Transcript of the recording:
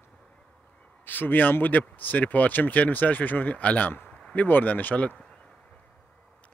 چوبی هم بود، یه سری پارچه می‌کردیم سرش، بهش می‌گفتیم علم، میبردنش. حالا.